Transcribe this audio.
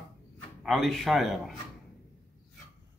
a lixar ela.